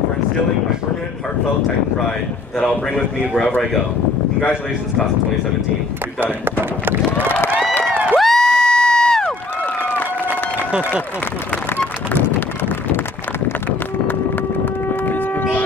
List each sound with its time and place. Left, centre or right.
6.2 s speech: right
8.2 s crowd: centre
12.1 s run: left
14.6 s a sound: left